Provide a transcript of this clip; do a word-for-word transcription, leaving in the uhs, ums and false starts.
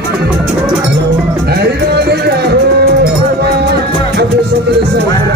Anyị na-adị ga-ahụ former Aviation Minister.